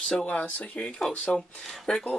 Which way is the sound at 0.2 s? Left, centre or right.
Left.